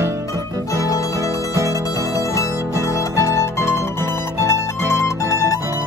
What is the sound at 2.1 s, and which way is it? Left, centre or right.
Music, left.